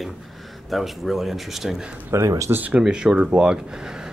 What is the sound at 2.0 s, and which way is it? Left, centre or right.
Speech, right.